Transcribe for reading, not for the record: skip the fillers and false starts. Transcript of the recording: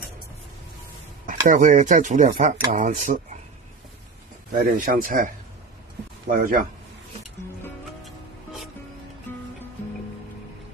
待会再煮点饭，晚上吃。来点香菜、辣椒酱。